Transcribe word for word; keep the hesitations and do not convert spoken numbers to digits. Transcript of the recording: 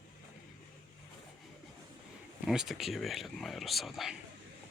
Ось такий вигляд має розсада.